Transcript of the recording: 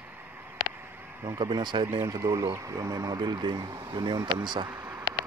Yung kabilang side na yun sa dulo, yung may mga building, yun yung Tanza.